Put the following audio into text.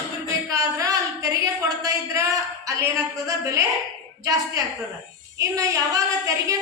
ಇರ್ಬೇಕಾದ್ರ ಅಲ್ಲಿ ತೆರಿಗೆ ಕೊಡ್ತಾ ಇದ್ರ ಅಲ್ಲಿ ಏನಾಗ್ತದ? ಬೆಲೆ ಜಾಸ್ತಿ ಆಗ್ತದ. ಇನ್ನು ಯಾವಾಗ ತೆರಿಗೆ